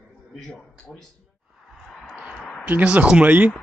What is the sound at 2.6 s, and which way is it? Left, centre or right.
Speech, centre.